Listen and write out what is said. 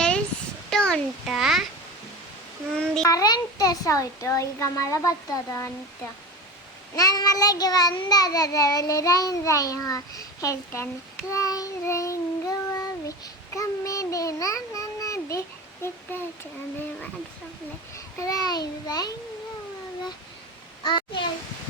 ಎಷ್ಟು ಉಂಟ? ಕರೆಂಟ್ ಸಹ ಹೋಯ್ತು, ಈಗ ಮಳೆ ಬರ್ತದ ಅಂತ. ನಾನು ಮನೆಗೆ ಬಂದಾದಲ್ಲಿ ರೈನ್ ರೈನ್ ಹೇಳ್ತೇನೆ. Rain rain go away, come ನನ್ನ ರೈನ್ ರೈನ್.